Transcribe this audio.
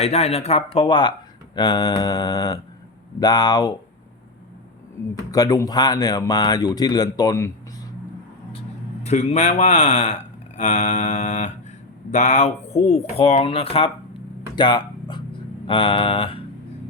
ได้นะครับ เพราะว่า ดาว กระดุมพระเนี่ยมาอยู่ที่เรือนตน ถึงแม้ว่า ดาวคู่ครองนะครับ จะ